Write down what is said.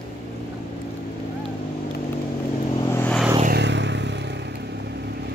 (no speech)